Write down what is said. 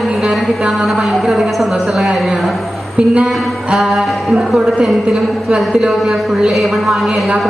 അംഗീകാരം കിട്ടാന്ന് പറഞ്ഞാൽ ഭയങ്കര അധികം സന്തോഷമുള്ള കാര്യമാണ്. പിന്നെ ഇന്നിപ്പോൾ ഇവിടെ 10th-ലും 12th-ലും ഒക്കെ ഫുൾ A1 വാങ്ങിയ എല്ലാ.